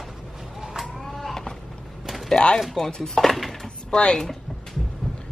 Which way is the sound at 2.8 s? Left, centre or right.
Centre.